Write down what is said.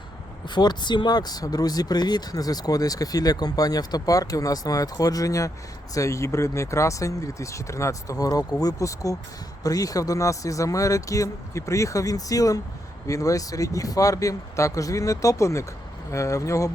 Ford C-Max, друзі, привіт! На зв'язку Одеська філія компанії «Автопарк». У нас нове надходження. Це гібридний красень 2013 року випуску. Приїхав до нас із Америки, і приїхав він цілим. Він весь у рідній фарбі. Також він не топленик. В нього